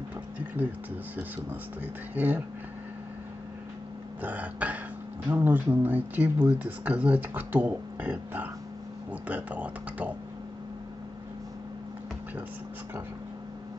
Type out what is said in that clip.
Particle, здесь у нас стоит hair. Так, нам нужно найти будет и сказать, кто это. Вот это вот кто. Сейчас скажем.